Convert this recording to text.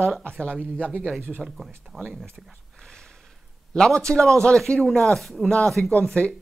Hacia la habilidad que queráis usar con esta, ¿vale? En este caso. La mochila vamos a elegir una 511.